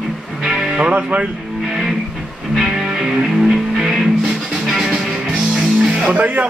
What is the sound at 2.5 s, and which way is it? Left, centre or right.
Music, centre.